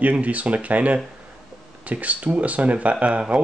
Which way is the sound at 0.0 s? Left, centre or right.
Right.